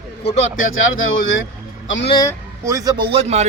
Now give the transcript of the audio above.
ખોટો અત્યાચાર થયો છે. અમને પોલીસે બહુ જ માર્યો.